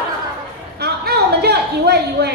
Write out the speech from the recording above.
好，那我们就一位一位。